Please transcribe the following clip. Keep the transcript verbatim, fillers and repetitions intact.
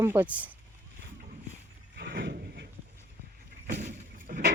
पंपच.